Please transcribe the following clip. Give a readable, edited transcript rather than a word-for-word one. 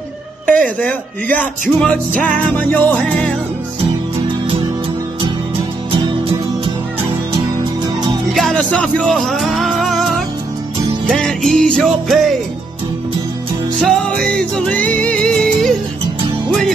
Hey there, you got too much time on your hands. You gotta soft your heart, can't ease your pain so easily. When you